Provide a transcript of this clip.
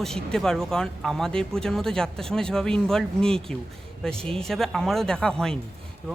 শিখতে পারবো, কারণ আমাদের প্রজন্ম তো যাত্রার সঙ্গে সেভাবে ইনভলভ নেই কেউ। এবার সেই হিসাবে আমারও দেখা হয়নি এবং।